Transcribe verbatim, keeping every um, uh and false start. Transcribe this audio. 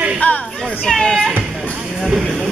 Uh.